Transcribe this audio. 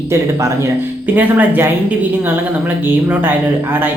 Detail ആയിട്ട് പറഞ്ഞുതരാം. പിന്നെ നമ്മളെ ജൈൻറ്റ് വീലും കാണുക നമ്മളെ ഗെയിമിലോട്ട് ആഡായി.